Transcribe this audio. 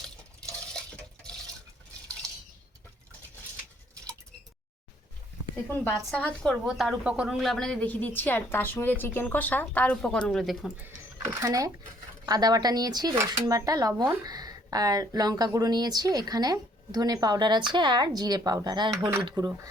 দেখুন বাদশা ভাত করব, তার উপকরণগুলো আপনাদের দেখিয়ে দিচ্ছি, আর তার সঙ্গে যে চিকেন কষা তার উপকরণগুলো দেখুন। এখানে আদা বাটা নিয়েছি, রসুন বাটা, লবণ আর লঙ্কা গুঁড়ো নিয়েছি। এখানে ধনে পাউডার আছে আর জিরে পাউডার আর হলুদ গুঁড়ো।